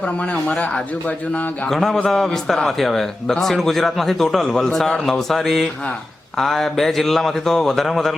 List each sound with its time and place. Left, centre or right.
0.4 s speech: centre
1.7 s a man's voice: centre